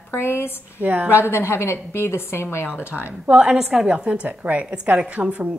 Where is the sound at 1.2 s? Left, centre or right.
Left.